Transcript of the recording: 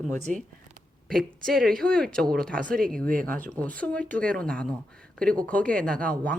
뭐지? 백제를 효율적으로 다스리기 위해 가지고 22개로 나눠. 그리고 거기에다가.